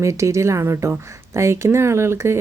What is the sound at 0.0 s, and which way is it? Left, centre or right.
Speech, right.